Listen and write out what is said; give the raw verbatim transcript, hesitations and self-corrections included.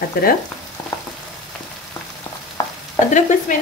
अदरक। अदरक को इसमें।